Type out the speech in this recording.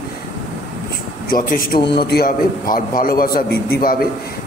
যথেষ্ট উন্নতি হবে, ভালোবাসা বৃদ্ধি পাবে।